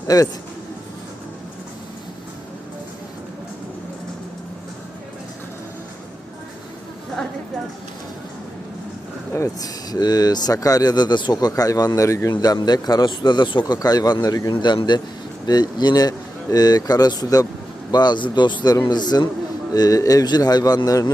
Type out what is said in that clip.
Evet. Evet, Sakarya'da da sokak hayvanları gündemde, Karasu'da da sokak hayvanları gündemde ve yine Karasu'da bazı dostlarımızın evcil hayvanlarını